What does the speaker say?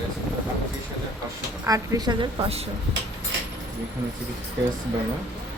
38,500 টাকা। 38,500। এখানে হচ্ছে কি ক্যাশ বানা।